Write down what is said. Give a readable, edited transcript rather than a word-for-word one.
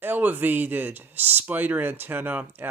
Elevated spider antenna.